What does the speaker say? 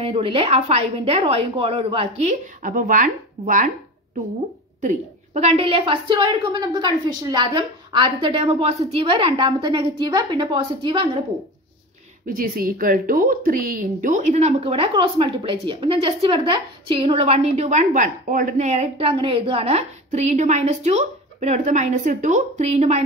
അതിന്റെ ഉള്ളിലെ ആ ഫൈവിന്റെ റോയും കോളും ഒഴിവാക്കി. അപ്പൊ 1 1 2 3. ഇപ്പൊ കണ്ടില്ലേ, ഫസ്റ്റ് റോ എടുക്കുമ്പോൾ നമുക്ക് കൺഫ്യൂഷൻ ഇല്ല. ആദ്യത്തെ ടേം പോസിറ്റീവ്, രണ്ടാമത്തെ നെഗറ്റീവ്, പിന്നെ പോസിറ്റീവ്, അങ്ങനെ പോകും. Which is equal to 3 into, ഇത് നമുക്കിവിടെ ക്രോസ് മൾട്ടിപ്ലൈ ചെയ്യാം. ഞാൻ ജസ്റ്റ് വെറുതെ ചെയ്യുന്നുള്ളൂ. 1 into 1 1, already നേരിട്ട് അങ്ങനെ എഴുതുകയാണ്. 3 into -2, പിന്നെ ഇവിടുത്തെ മൈനസ് ഇട്ടു, 3 into.